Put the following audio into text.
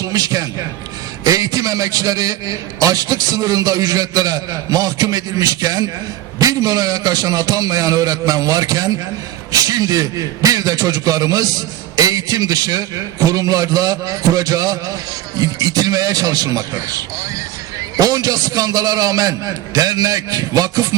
Açılmışken, eğitim emekçileri açlık sınırında ücretlere mahkum edilmişken, 1 milyona yaklaşan atanmayan öğretmen varken, şimdi bir de çocuklarımız eğitim dışı kurumlarda kuracağı itilmeye çalışılmaktadır. Onca skandala rağmen dernek, vakıf